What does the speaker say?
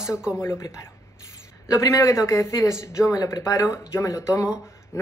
Cómo lo preparo. Lo primero que tengo que decir es: yo me lo preparo, yo me lo tomo.